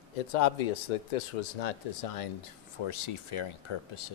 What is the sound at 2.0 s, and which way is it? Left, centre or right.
Speech, left.